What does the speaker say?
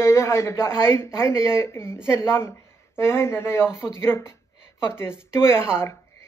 Jag är här inne, jag är sällan. Jag är här inne när jag har fått grupp. Faktiskt, då är jag här.